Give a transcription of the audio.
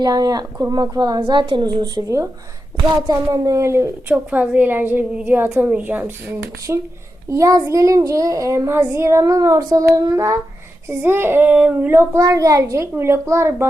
Kurmak falan zaten uzun sürüyor. Zaten ben de öyle çok fazla eğlenceli bir video atamayacağım sizin için. Yaz gelince Haziran'ın ortalarında size vloglar gelecek. Vloglar.